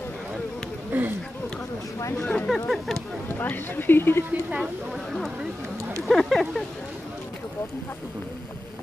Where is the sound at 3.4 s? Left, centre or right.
Left.